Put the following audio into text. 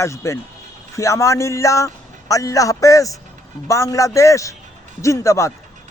আসবেন। ফি আমানিল্লাহ, আল্লাহ হাফেজ, বাংলাদেশ জিন্দাবাদ।